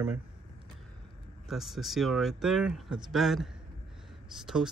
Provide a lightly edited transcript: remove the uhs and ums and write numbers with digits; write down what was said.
That's the seal right there. That's bad. It's toasted.